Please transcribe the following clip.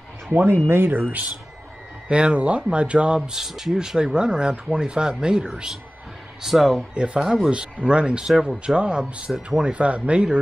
20 meters, and a lot of my jobs usually run around 25 meters. So if I was running several jobs at 25 meters,